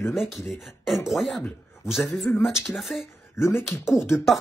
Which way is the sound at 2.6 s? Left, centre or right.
Centre.